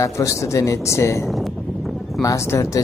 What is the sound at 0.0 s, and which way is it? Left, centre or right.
Speech, left.